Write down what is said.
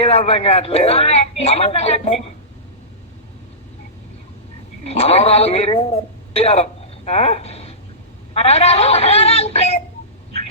అర్థం కావట్లేదు. మనవరాలు. మీరే ఆ? మనవరాలు.